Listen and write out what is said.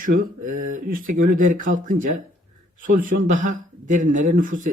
Şu, üstteki ölü deri kalkınca solüsyon daha derinlere nüfuz.